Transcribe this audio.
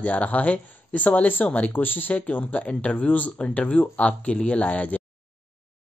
जा रहा है। इस हवाले से हमारी कोशिश है कि उनका इंटरव्यू आपके लिए लाया जाए।